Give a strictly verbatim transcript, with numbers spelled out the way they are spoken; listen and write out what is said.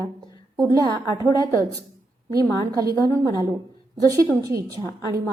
पुढल्या आठवड्यातच. मी मान खाली घालून म्हणालो, जशी तुमची इच्छा. आणि.